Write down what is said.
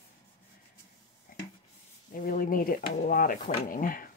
They really needed a lot of cleaning.